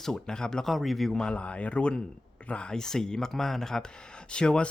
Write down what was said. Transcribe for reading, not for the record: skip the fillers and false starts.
สุดนะครับ แล้วก็รีวิวมาหลายรุ่นหลายสีมากๆนะครับ เชื่อว่า